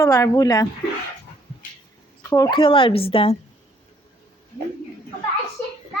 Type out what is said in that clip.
Buğlem. Korkuyorlar bizden.